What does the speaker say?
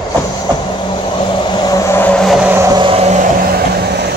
(no speech)